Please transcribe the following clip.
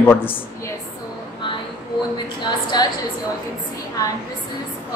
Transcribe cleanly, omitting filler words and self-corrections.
About this? Yes, so I own Mithila's Touch, as you all can see, and this is